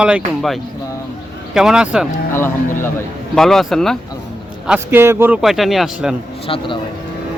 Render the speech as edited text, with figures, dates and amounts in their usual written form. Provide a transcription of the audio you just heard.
আলাইকুম ভাই, কেমন আছেন? আলহামদুলিল্লাহ ভাই। ভালো আছেন না? আলহামদুলিল্লাহ। আজকে গরু কয়টা নিয়ে আসলেন? 7টা ভাই।